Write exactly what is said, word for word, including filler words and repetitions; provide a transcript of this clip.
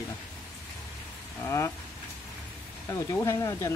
Đó. Các cô chú thấy nó trên.